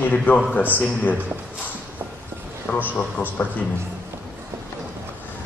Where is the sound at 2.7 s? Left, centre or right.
Left.